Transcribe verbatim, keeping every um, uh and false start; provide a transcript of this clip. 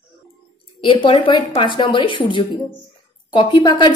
এরপরের পয়েন্ট পাঁচ নম্বরে সূর্যকিরণ। কফি পাকার।